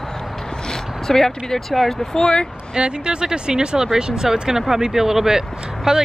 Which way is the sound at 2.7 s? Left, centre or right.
Right.